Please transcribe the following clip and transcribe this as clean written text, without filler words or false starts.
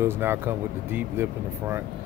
Now come with the deep lip in the front.